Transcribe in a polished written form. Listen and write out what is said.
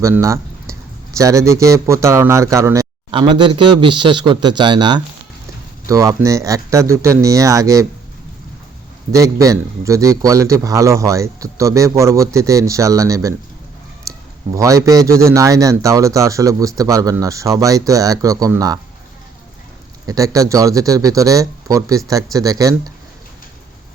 না। চারিদিকে প্রতারণার কারণে আমাদেরকেও বিশ্বাস করতে চায় না। তো আপনি একটা দুটো নিয়ে আগে দেখবেন, যদি কোয়ালিটি ভালো হয় তো তবে পরবর্তীতে ইনশাআল্লাহ নেবেন। ভয় পেয়ে যদি নাই নেন তাহলে তো আসলে বুঝতে পারবেন না, সবাই তো একরকম না। এটা একটা জর্জেটের ভিতরে 4 পিস থাকছে, দেখেন।